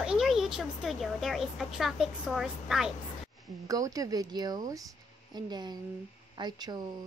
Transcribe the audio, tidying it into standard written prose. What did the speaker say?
In your YouTube studio, there is a traffic source types. Go to videos, and then I chose.